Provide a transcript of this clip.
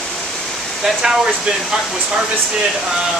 That tower was harvested.